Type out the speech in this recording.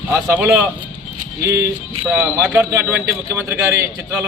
ఆ సభలో ఈ మాట్లాడుతున్నటువంటి ముఖ్యమంత్రి గారి చిత్రాలు.